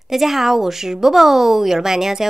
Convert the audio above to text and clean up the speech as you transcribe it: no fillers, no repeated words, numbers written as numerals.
大家好，我是 Bobo，여러분안녕하세요。